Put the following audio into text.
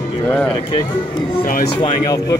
You might get a kick. You can always Flying Elf Book.